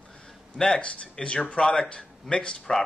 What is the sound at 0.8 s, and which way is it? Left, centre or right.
Speech, left.